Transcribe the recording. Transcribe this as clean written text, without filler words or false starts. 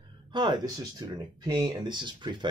Hi, this is Tutor Nick P, and this is Prefect.